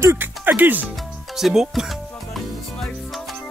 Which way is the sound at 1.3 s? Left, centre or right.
Centre.